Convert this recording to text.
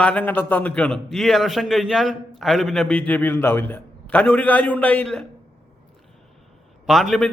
സ്ഥാനം കണ്ടെത്താൻ നിൽക്കുകയാണ്. ഈ ഇലക്ഷൻ കഴിഞ്ഞാൽ അയാൾ പിന്നെ BJPയിൽ ഉണ്ടാവില്ല. കാരണം ഒരു കാര്യം ഉണ്ടായില്ല. പാർലമെൻറ്റ്.